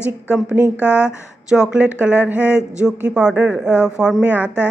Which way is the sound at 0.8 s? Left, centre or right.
Centre.